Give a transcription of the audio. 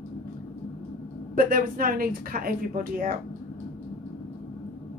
But there was no need to cut everybody out.